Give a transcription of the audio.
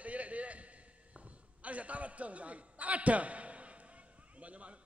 Dâ' iyâ, Lè', dâ' iyâ, Lè'. Ayo, ta' peddhâng, Cang. Ta' peddhâng. Coba, coba.